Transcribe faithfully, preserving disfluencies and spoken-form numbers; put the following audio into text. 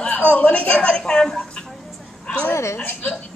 Oh, let me get by the camera. Yeah, it is.